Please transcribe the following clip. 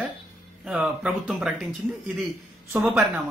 ప్రభుత్వం ప్రకటించింది. ఇది శుభ పరిణామం.